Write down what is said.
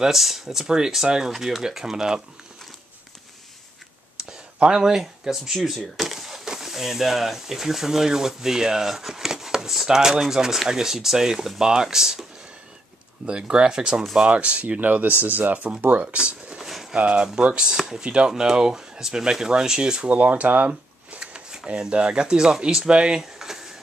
That's a pretty exciting review I've got coming up. Finally, got some shoes here. And if you're familiar with the stylings on this, I guess you'd say the box, the graphics on the box, you'd know this is from Brooks. Brooks, if you don't know, has been making run shoes for a long time. And I got these off Eastbay.